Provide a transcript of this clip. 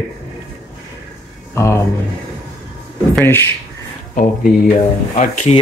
Finish of the IKEA.